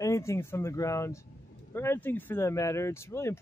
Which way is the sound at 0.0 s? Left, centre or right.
Centre.